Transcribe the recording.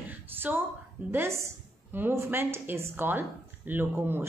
So this movement is called locomotion.